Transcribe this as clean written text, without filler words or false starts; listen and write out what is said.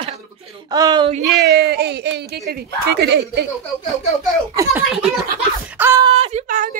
Oh yeah. Hey, hey, get crazy. Get crazy. Hey, hey. Go, go, go, go, go. Oh, she found it.